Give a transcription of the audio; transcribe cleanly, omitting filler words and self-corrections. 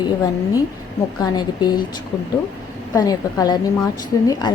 ఇవన్నీ మొక్క అనేది పీల్చుకుంటూ తన యొక్క కలర్ని మార్చుతుంది.